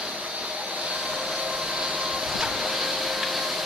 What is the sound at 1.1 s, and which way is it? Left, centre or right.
Train, centre.